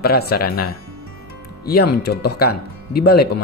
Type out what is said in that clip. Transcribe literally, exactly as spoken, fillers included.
Prasarana. Ia mencontohkan, di Balai.